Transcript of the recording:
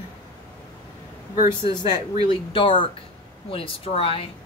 Versus that really dark when it's dry.